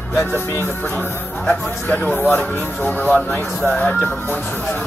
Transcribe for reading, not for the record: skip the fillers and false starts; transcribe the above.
It ends up being a pretty hectic schedule with a lot of games over a lot of nights at different points in the season.